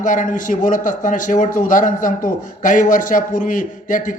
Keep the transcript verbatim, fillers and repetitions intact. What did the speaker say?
कामगारांविषयी बोलत असताना शेवटचं उदाहरण सांगतो. काही वर्षापूर्वी त्या ठिकाणी.